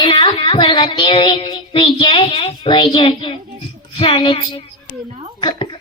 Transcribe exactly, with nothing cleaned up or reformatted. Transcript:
नाव प्रगती विजय वैजय. शाळेत.